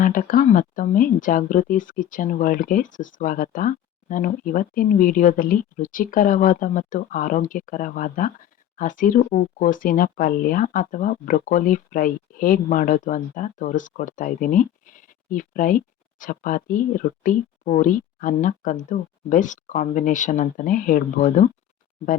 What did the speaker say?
ಕರ್ನಾಟಕ ಮತ್ತೊಮ್ಮೆ ಜಾಗೃತೀಸ್ ಕಿಚನ್ ವರ್ಲ್ಡ್ಗೆ ಸುಸ್ವಾಗತ. ನಾನು ಇವತ್ತಿನ ವಿಡಿಯೋದಲ್ಲಿ ರುಚಿಕರವಾದ ಮತ್ತು ಆರೋಗ್ಯಕರವಾದ ಹಸಿರು ಹೂಕೋಸಿನ ಪಲ್ಯ ಅಥವಾ ಬ್ರೊಕೊಲಿ ಫ್ರೈ ಹೇಗೆ ಮಾಡೋದು ಅಂತ ತೋರಿಸ್ಕೊಡ್ತಾ ಇದ್ದೀನಿ. ಈ ಫ್ರೈ ಚಪಾತಿ, ರೊಟ್ಟಿ, ಪೂರಿ, ಅನ್ನಕ್ಕಂತೂ ಬೆಸ್ಟ್ ಕಾಂಬಿನೇಷನ್ ಅಂತಲೇ ಹೇಳ್ಬೋದು.